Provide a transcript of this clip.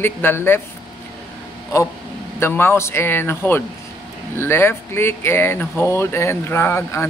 Click the left of the mouse and hold. Left click and hold and drag.